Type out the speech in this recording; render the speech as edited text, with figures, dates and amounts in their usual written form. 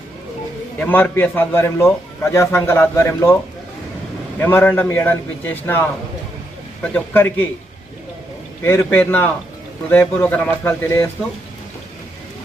ఎంఆర్పిఎస్ ఆధ్వర్యంలో, ప్రజా సంఘాల ఆధ్వర్యంలో మెమోరాండం ఇవ్వడానికి విచ్చేసిన ప్రతి ఒక్కరికి పేరు పేరున హృదయపూర్వక నమస్కారాలు తెలియజేస్తూ.